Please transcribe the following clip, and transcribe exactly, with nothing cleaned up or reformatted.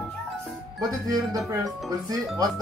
Put it here in the first. We'll see what's